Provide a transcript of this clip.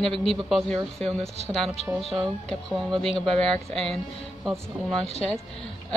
Heb ik niet bepaald heel erg veel nuttigs gedaan op school of zo. Ik heb gewoon wat dingen bewerkt en wat online gezet.